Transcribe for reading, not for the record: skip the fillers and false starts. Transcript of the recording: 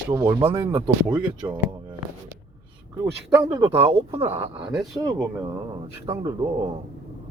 좀 얼마나 있나 또 보이겠죠. 예. 그리고 식당들도 다 오픈을 안 했어요. 보면 식당들도.